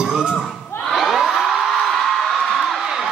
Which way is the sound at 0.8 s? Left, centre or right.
Centre.